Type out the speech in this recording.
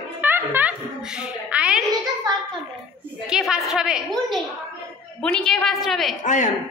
Ion, কে first হবে? বুনি, কে first হবে? আয়ান।